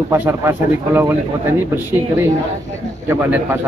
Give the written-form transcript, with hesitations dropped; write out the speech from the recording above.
Pasar-pasar di Pulau Wali Kota ini bersih, kering. Coba lihat pasar.